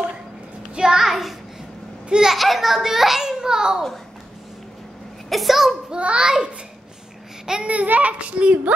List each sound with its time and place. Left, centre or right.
0.7 s a child's voice: centre
1.0 s child singing: centre
2.0 s a child's voice: centre
2.3 s a child's voice: centre
5.3 s a child's voice: centre
5.9 s a child's voice: right
6.2 s a child's voice: centre
7.6 s a child's voice: right